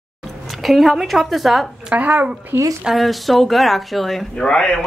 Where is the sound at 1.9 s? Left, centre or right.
Right.